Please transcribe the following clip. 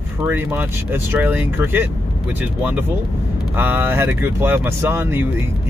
Pretty much Australian cricket, which is wonderful. I had a good play with my son. He